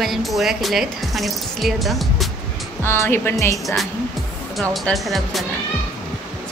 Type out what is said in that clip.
माझ्या पोळ्या केल्या आहेत आणि बसली आता. हे पण न्यायचं आहे. अवतार खराब झाला.